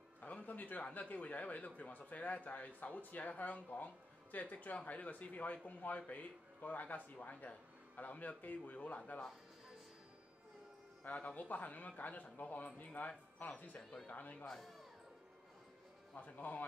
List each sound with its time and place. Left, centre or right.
0.2 s speech: left
11.1 s speech: left
14.4 s speech: centre
16.2 s speech: left